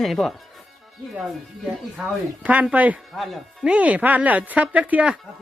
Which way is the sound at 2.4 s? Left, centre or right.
Right.